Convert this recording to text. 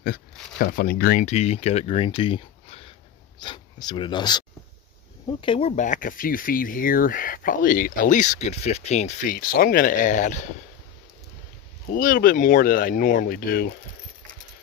Kind of funny, green tea, get it, green tea. Let's see what it does. Okay, we're back a few feet here, probably at least a good 15 feet. So I'm going to add a little bit more than I normally do.